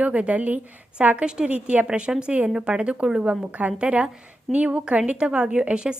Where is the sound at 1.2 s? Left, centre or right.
Right.